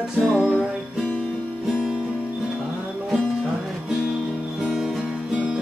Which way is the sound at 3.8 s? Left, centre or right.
Centre.